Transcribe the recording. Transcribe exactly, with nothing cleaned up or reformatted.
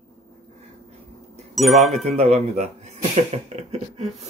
예, 마음에 든다고 합니다.